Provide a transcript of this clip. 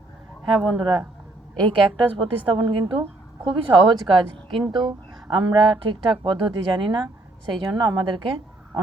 হ্যাঁ বন্ধুরা, এই ক্যাকটাস প্রতিস্থাপন কিন্তু খুবই সহজ কাজ, কিন্তু আমরা ঠিকঠাক পদ্ধতি জানি না, সেই জন্য আমাদেরকে।